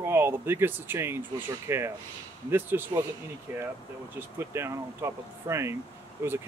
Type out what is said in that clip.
Overall, the biggest change was our cab. And this just wasn't any cab that was just put down on top of the frame. It was a